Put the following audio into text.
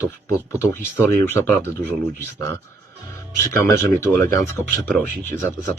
bo tą historię już naprawdę dużo ludzi zna. Przy kamerze mnie tu elegancko przeprosić za